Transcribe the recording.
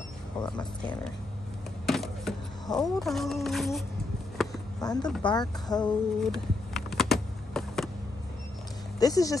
Hold up my scanner. Hold on. Find the barcode. This is just